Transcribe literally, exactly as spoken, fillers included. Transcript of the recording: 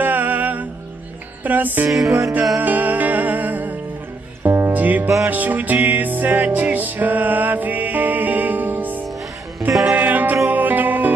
Pra se guardar debaixo de sete chaves, dentro do